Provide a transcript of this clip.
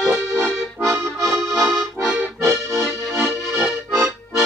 (no speech)